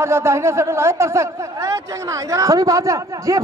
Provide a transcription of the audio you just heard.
दाहिने से दर्शक सभी बाहर जाए।